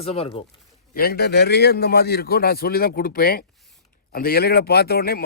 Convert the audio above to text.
இருக்கும். என்கிட்ட நிறைய இந்த மாதிரி இருக்கும். நான் சொல்லி தான் கொடுப்பேன். அந்த இலைகளை பார்த்த உடனே.